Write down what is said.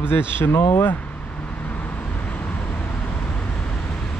89.